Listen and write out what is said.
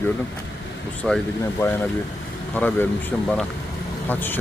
Gördüm. Bu sahilde yine bayana bir para vermiştim bana. Haç.